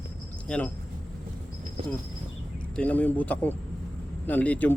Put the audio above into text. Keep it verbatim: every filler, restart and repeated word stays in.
Yan o. Hmm. Tingnan mo yung buta ko. Nanliit yung